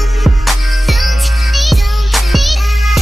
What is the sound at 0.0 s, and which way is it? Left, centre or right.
Music, centre.